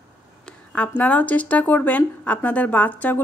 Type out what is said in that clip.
আপনারাও চেষ্টা করবেন আপনাদের বাচ্চাগুলো।